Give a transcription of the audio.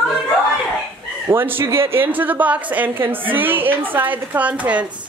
Once you get into the box and can see inside the contents,